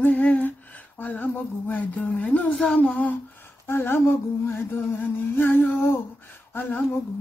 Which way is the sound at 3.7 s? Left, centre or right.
Left.